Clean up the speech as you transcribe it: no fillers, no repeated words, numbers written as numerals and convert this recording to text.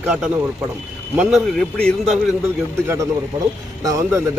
எடுத்துக்காட்டான ஒரு படம். மன்னர்கள் எப்படி இருந்தார்கள் என்பதற்கு எடுத்துக்காட்டான ஒரு படம். நான் வந்து அந்த